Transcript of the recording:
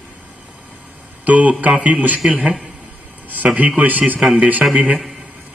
तो काफी मुश्किल है, सभी को इस चीज का अंदेशा भी है।